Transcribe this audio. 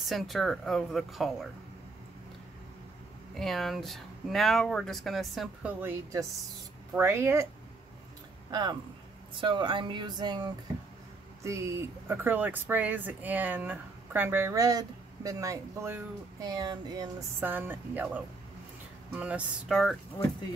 Center of the collar. And now we're just going to simply just spray it. So I'm using the acrylic sprays in Cranberry Red, Midnight Blue, and in Sun Yellow. I'm going to start with the